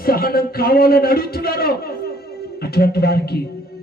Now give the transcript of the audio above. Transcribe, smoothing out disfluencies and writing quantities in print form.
సహనం కావాలని అడుగుతున్నారో అటువంటి వారికి.